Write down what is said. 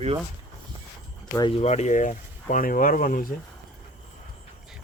પીવા. તો આજે વાડીએ પાણી વારવાનું છે.